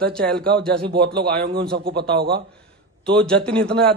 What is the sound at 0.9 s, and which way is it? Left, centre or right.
A man's voice, right.